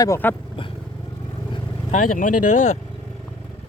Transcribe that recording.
บอกครับ ท้ายจากน้อยได้เด้อ